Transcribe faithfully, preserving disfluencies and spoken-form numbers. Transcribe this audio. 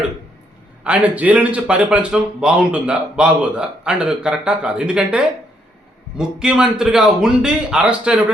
ఆయన జైలు నుంచి పరిపాలించడం బాగుంటుందా, బాగోదా? అండ్ అది కరెక్టా కాదు? ఎందుకంటే ముఖ్యమంత్రిగా ఉండి అరెస్ట్ అయినటువంటి.